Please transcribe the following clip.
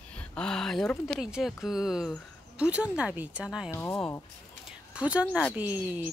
아, 여러분들이 이제 그 부전나비 있잖아요. 부전나비.